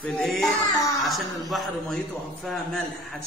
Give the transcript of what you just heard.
في الايه؟ عشان البحر ميته فيها ملح.